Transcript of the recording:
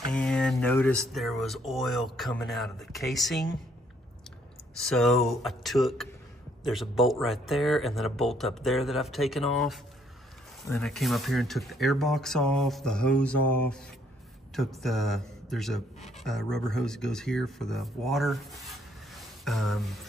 And noticed there was oil coming out of the casing. So I took, there's a bolt right there and then a bolt up there that I've taken off. And then I came up here and took the air box off, the hose off, took the, there's a rubber hose that goes here for the water.